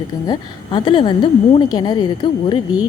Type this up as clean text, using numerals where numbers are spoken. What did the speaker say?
இருக்குங்க. அதில் வந்து 3 கிணறு இருக்குது, ஒரு வீடு.